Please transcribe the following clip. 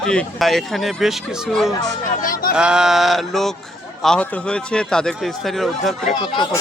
এখানে বেশ কিছু লোক আহত হয়েছে, তাদেরকে স্থানীয় উদ্ধার করে।